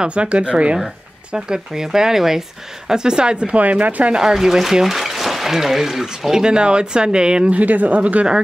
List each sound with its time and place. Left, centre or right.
0.0 s speech: right
1.3 s speech: centre; by 4.1 s right
4.1 s speech: centre; by 8.3 s right